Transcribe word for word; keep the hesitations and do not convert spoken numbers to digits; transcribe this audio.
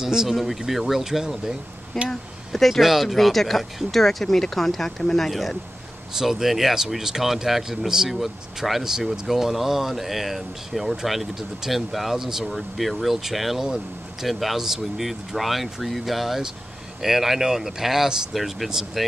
So that we could be a real channel, Dane. Yeah, but they directed me to directed me to contact him, and I Yeah. did. So then, yeah, so we just contacted him to see what, try to see what's going on, and you know, we're trying to get to the ten thousand, so we'd be a real channel, and the ten thousand, so we can do the drawing for you guys. And I know in the past there's been some things.